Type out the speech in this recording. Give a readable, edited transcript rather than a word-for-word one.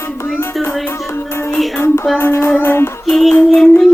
Tuloy-tuloy ang paghinay.